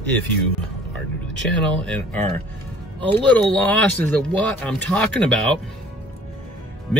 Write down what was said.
If you are new to the channel and are a little lost as to what I'm talking about,